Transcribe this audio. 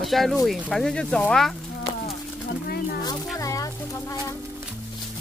我在录影，反正就走啊。哦，团拍呢？过来啊，出团拍啊。